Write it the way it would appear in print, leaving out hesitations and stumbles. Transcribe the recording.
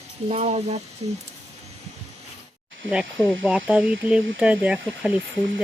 দাঁড়াও যাচ্ছি। দেখো বাতাবি লেবুটায় দেখো খালি ফুল।